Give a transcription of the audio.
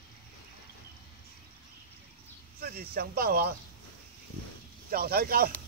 自己想办法，脚抬高。